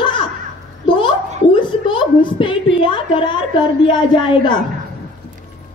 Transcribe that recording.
तो उसको घुसपैठिया करार कर दिया जाएगा।